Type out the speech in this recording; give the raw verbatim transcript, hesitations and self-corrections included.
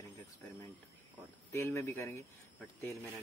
करेंगे एक्सपेरिमेंट और तेल में भी करेंगे, बट तेल मेरा।